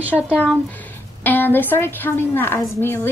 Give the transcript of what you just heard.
Shut down, and they started counting that as me